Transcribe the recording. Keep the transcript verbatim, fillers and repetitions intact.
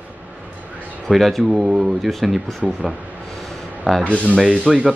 回来就就身体不舒服了。哎，就是每做一个。